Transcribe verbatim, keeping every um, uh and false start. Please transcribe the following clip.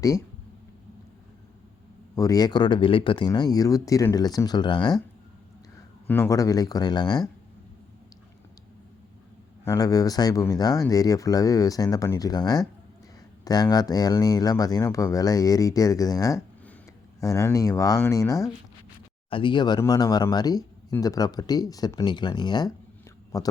ஒரு ஏக்கரோட விலை பார்த்திங்கன்னா இருபத்தி ரெண்டு லட்சம் சொல்கிறாங்க. இன்னும் கூட விலை குறையலாங்க. நல்ல விவசாய பூமி தான். இந்த ஏரியா ஃபுல்லாகவே விவசாயம் தான் பண்ணிகிட்ருக்காங்க. தேங்காய் இளநீலாம் பார்த்திங்கன்னா இப்போ விலை ஏறிக்கிட்டே இருக்குதுங்க. அதனால் நீங்கள் வாங்கினீங்கன்னா அதிக வருமானம் வர மாதிரி இந்த ப்ராப்பர்ட்டி செட் பண்ணிக்கலாம் நீங்கள். மொத்தம்.